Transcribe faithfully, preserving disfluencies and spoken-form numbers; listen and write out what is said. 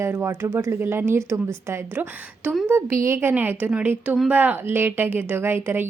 ಅವರು ವಾಟ್ರ್ ಬಾಟ್ಲಿಗೆಲ್ಲ ನೀರು ತುಂಬಿಸ್ತಾ ಇದ್ದರು. ತುಂಬ ಬೇಗನೆ ಆಯಿತು ನೋಡಿ. ತುಂಬ ಲೇಟಾಗಿ ಎದ್ದೋಗ ಈ ಥರ.